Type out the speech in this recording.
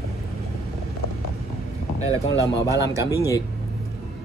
Đây là con LM35 cảm biến nhiệt.